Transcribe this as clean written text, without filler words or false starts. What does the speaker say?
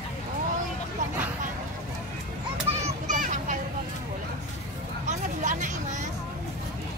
Oh, itu bank sampah. Itu bank sampah itu kan boleh. Ono dulu anake, Mas.